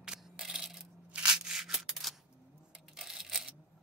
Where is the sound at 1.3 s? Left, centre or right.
Centre.